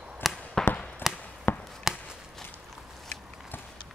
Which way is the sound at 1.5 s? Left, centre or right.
Left.